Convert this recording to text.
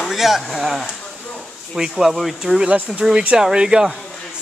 What we got? Week what? We less than 3 weeks out, ready to go.